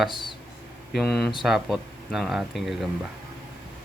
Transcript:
Yung sapot ng ating gagamba.